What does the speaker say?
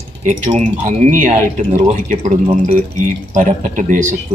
ഏറ്റവും ഭംഗിയായിട്ട് നിർവഹിക്കപ്പെടുന്നുണ്ട് ഈ പരപ്പറ്റ ദേശത്ത്.